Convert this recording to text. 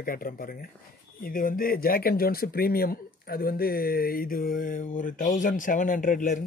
காட்டுறேன் பாருங்கள். இது வந்து jack and Jones premium. அது வந்து இது ஒரு 1700லேருந்து.